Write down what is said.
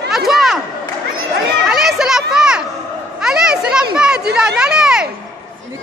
À toi. Allez, c'est la fin. Allez, c'est la fin, Dylan, allez.